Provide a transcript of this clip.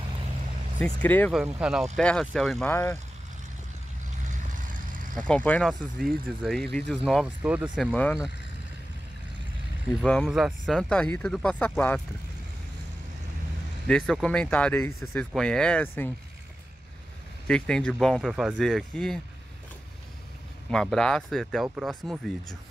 Se inscreva no canal Terra, Céu e Mar. Acompanhe nossos vídeos aí, vídeos novos toda semana. E vamos a Santa Rita do Passa Quatro. Deixe seu comentário aí se vocês conhecem, o que que tem de bom para fazer aqui. Um abraço e até o próximo vídeo.